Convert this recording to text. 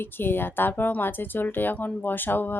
খেয়ে যা। তারপরও মাছের ঝোলটা যখন বসাবো।